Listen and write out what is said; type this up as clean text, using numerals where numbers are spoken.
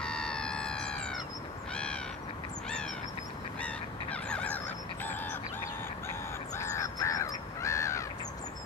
(no speech)